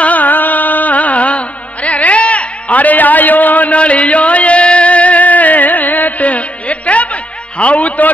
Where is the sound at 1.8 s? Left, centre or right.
Left.